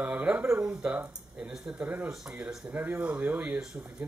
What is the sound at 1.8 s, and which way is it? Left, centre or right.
Speech, centre.